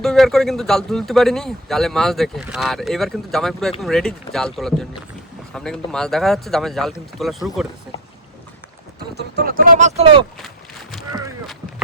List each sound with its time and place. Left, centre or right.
0.0 s speech: centre
9.1 s speech: right